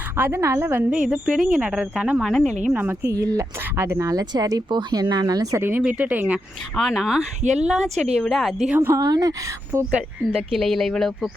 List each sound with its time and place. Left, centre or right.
0.2 s a woman's voice: right
0.9 s speech: centre
2.7 s a woman's voice: right
3.1 s speech: right
4.1 s speech: right
5.5 s a woman's voice: right
5.8 s speech: centre
6.7 s speech: centre
9.0 s speech: right
9.7 s a woman's voice: right
10.5 s speech: centre